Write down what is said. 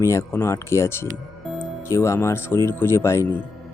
আমি এখনও আটকে আছি। কেউ আমার শরীর খুঁজে পায়নি।